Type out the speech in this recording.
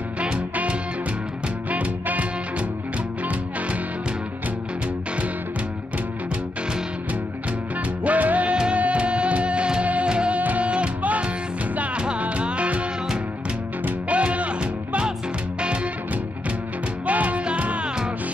Well, must I? Well, must I?